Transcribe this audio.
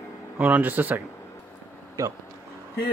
Hold on just a second. Go.